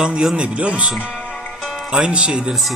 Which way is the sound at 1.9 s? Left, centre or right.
Centre.